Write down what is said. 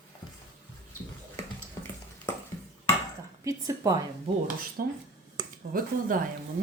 Так, підсипаємо борошном, викладаємо.